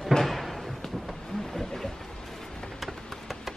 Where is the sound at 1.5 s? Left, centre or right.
Centre.